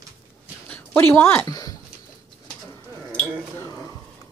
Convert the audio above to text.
What do you want?